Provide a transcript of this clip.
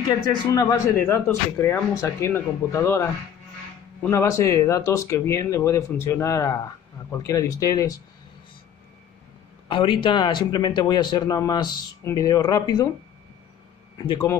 Tickets es una base de datos que creamos aquí en la computadora. Una base de datos que bien le puede funcionar a cualquiera de ustedes. Ahorita simplemente voy a hacer nada más un video rápido de cómo